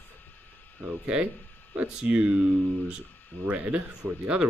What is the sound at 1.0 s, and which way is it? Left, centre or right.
Speech, right.